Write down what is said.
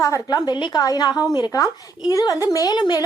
இருக்கலாம், வெள்ளி காயினாகவும் இருக்கலாம். இது வந்து மேலும் மேலும்.